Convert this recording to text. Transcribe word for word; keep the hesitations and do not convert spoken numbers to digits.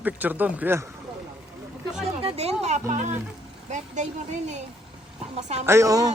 Picture doon, kuya. Picture ka din, Papa. Birthday mo rin eh. Masama Ay, oo.